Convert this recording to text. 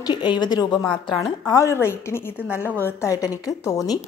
170 രൂപ മാത്രമാണ്. ആ ഒരു റേറ്റിന് ഇത് നല്ല വേർത്തായിട്ട് എനിക്ക് തോന്നി.